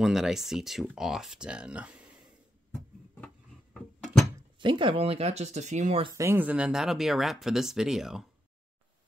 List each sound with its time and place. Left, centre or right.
0.0 s speech: centre
3.7 s a sound: centre
4.6 s speech: right
6.1 s speech: centre